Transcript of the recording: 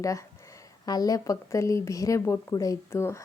ಅಲ್ಲೇ ಪಕ್ಕದಲ್ಲಿ ಬೇರೆ ಬೋಟ್ ಕೂಡ ಇತ್ತು.